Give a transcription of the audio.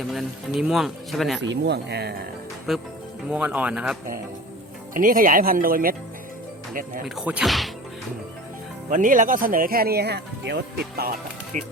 เหมือนกันอันนี้ม่วงใช่ป่ะเนี่ย สีม่วง ปึ๊บม่วงอ่อนๆนะครับ อันนี้ขยายพันธุ์โดยเม็ดนะฮะ เม็ดโคตรใหญ่ วันนี้เราก็เสนอแค่นี้ฮะ เดี๋ยวติดต่อติด